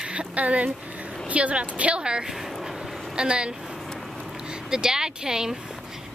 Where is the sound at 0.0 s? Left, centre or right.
Right.